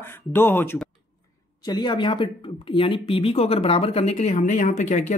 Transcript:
2 हो चुका। चलिए अब यहाँ पे यानी PB को अगर बराबर करने के लिए हमने यहाँ पे क्या किया,